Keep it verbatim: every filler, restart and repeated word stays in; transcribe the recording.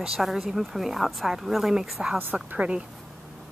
The shutters, even from the outside, really makes the house look pretty.